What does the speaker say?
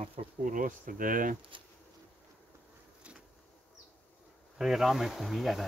Am făcut rost de 3 rame cu miere.